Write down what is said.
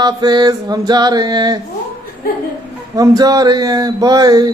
हाफिज, हम जा रहे हैं, हम जा रहे हैं, बाय।